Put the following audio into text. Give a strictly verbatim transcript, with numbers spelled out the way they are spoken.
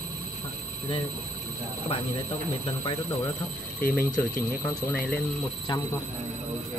Đây các bạn nhìn thấy tốc mình tần quay tốc độ rất thấp, thì mình thử chỉnh cái con số này lên một trăm coi.